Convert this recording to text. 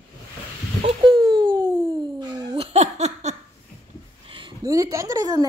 어구. 눈이 땡그래졌네.